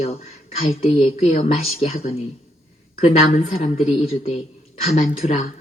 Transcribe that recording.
갈대에 꿰어 마시게 하거늘 그 남은 사람들이 이르되 가만두라.